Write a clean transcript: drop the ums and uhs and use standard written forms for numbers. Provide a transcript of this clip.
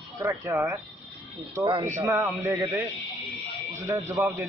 कर रखा है, तो इसमें हम ले गए थे, उसने जवाब दे।